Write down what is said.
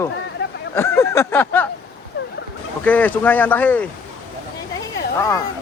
Okey, sungai yang terakhir. Ha.